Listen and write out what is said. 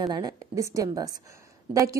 ഡിസ്റ്റെമ്പേഴ്സ്. The